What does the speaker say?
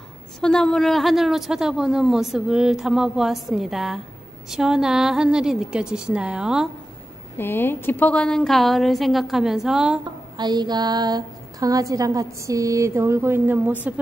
소나무를 하늘로 쳐다보는 모습을 담아보았습니다. 시원한 하늘이 느껴지시나요? 네, 깊어가는 가을을 생각하면서 아이가 강아지랑 같이 놀고 있는 모습을.